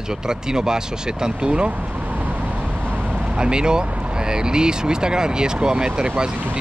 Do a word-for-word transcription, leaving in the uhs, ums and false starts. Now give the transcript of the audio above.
Trattino basso settantuno. Almeno eh, lì su Instagram riesco a mettere quasi tutti.